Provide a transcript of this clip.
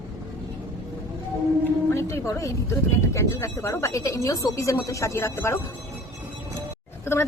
অনেকটাই বড়। এই ভিতরে তুমি একটা ক্যান্ডেল রাখতে পারো, বা এটা এমনিও শোপিসের মতো সাজিয়ে রাখতে পারো। তো তোমরা।